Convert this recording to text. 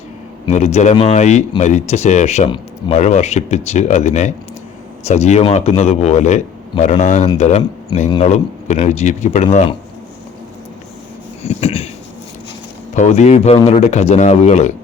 നിർജ്ജലമായി മരിച്ച ശേഷം മഴ വർഷിപ്പിച്ച് അതിനെ സജീവമാക്കുന്നത് പോലെ മരണാനന്തരം നിങ്ങളും പുനരുജ്ജീവിപ്പിക്കപ്പെടുന്നതാണ്. ഭൗതിക വിഭവങ്ങളുടെ ഖജനാവുകൾ.